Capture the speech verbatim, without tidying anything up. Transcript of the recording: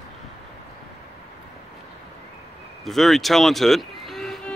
The very talented.